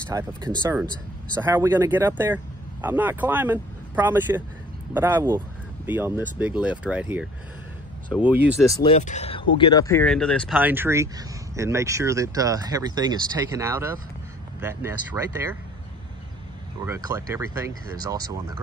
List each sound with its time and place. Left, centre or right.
0.1 s speech: centre
8.6 s speech: left; by 10.6 s centre
10.6 s speech: centre
16.8 s speech: centre